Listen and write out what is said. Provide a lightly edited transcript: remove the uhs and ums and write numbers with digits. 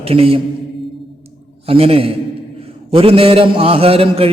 പട്ടിണിയും. അങ്ങനെ ഒരു നേരം ആഹാരം.